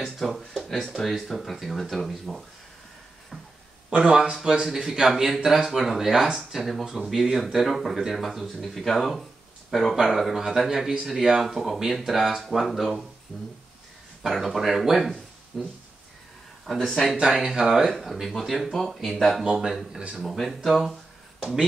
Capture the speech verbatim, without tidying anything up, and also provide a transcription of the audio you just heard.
Esto, esto y esto es prácticamente lo mismo. Bueno, as puede significar mientras. Bueno, de as tenemos un vídeo entero porque tiene más de un significado. Pero para lo que nos atañe aquí sería un poco mientras, cuando, para no poner when. At the same time es a la vez, al mismo tiempo. In that moment, en ese momento.